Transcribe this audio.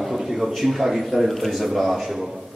Krótkich odcinkach i wtedy tutaj zebrała się woda.